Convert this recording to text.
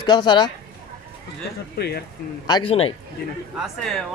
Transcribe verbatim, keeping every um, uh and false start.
ফুচকা ছাড়া আর কিছু নাই? আছে।